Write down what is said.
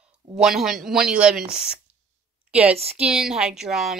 111 Skin, Hydron,